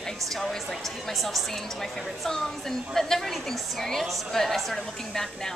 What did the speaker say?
I used to always like tape myself singing to my favorite songs, and never anything serious, but I started looking back now.